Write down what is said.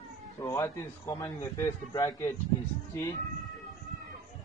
So what is common in the first bracket is t.